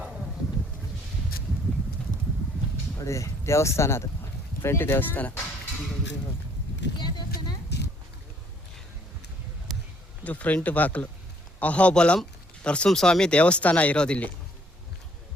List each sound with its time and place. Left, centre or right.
3.0 s speech: left
6.9 s a sound: left
10.2 s speech: left